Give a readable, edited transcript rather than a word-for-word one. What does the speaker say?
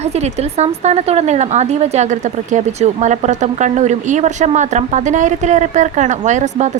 സാഹചര്യത്തിൽ സംസ്ഥാനത്തുടനീളം അതീവ ജാഗ്രത പ്രഖ്യാപിച്ചു. മലപ്പുറത്തും കണ്ണൂരും ഈ വർഷം മാത്രം 10,000-ത്തിലേറെ പേർക്കാണ് വൈറസ് ബാധ.